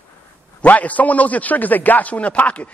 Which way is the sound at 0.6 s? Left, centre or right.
Left.